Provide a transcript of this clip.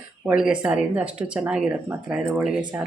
ಹೋಳಿಗೆ ಸಾರಿಂದು ಅಷ್ಟು ಚೆನ್ನಾಗಿರುತ್ತೆ ಮಾತ್ರ ಇದು ಹೋಳಿಗೆ ಸಾರು.